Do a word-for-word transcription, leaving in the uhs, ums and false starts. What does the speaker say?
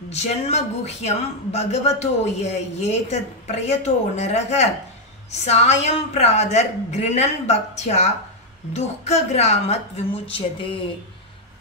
ஜன்மகுஹ்யம் பகவதோ ய ஏதத் பிரயதோ நரக சாயம் பிராதர் கிருணன் பக்தியா துக்க கிராமத் விமுச்சியதே.